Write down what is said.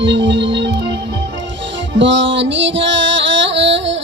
บ่นิทา